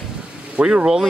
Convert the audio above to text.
Were you rolling?